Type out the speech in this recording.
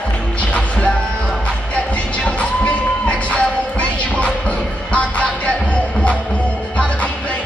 Future flow, that digital spit, next level visual. I got that boom, boom, boom. How the beat bang.